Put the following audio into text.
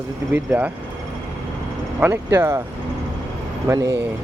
রাজনীতিবিদরা অনেকটা মানে।